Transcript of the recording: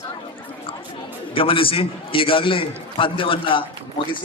ಗಮನಿಸಿ, ಈಗಾಗಲೇ ಪಂದ್ಯವನ್ನ ಮುಗಿಸಿ.